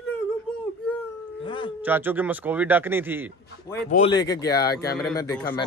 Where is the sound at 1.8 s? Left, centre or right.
Centre.